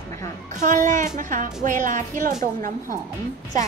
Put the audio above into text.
นะคะ ข้อแรกนะคะ เวลาที่เราดมน้ำหอมจะ